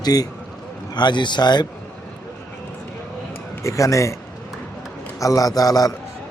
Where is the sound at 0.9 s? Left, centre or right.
Left.